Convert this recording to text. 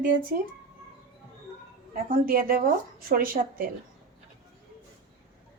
দিয়েছি। এখন দিয়ে দেব সরিষার তেল।